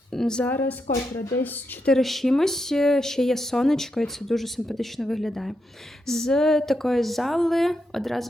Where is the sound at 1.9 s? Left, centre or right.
Centre.